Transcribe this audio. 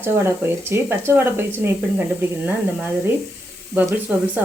பச்சை வாடை போயிடுச்சு. பச்சை வாடை போயிடுச்சுன்னு எப்படின்னு கண்டுபிடிக்கணும்னா இந்த மாதிரி பபுள்ஸ் பபுள்ஸாக.